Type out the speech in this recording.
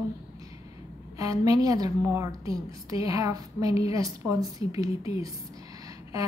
And many other more things. They have many responsibilities.